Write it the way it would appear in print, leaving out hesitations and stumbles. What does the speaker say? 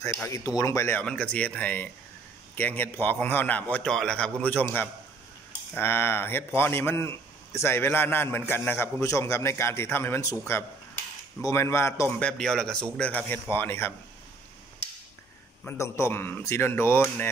ใส่ผักอีตู่ลงไปแล้วมันก็สิเฮ็ดให้แกงเห็ดเผาะของเฮาน้ำออเจาะแล้วครับคุณผู้ชมครับ เห็ดเผาะนี่มันใช้เวลานานเหมือนกันนะครับคุณผู้ชมครับ ในการที่ทำให้มันสุกครับ บ่แม่นว่าต้มแป๊บเดียวแล้วก็สุกเด้อครับ เห็ดเผาะนี่ครับ มันต้องต้มสิโดนๆ แหน่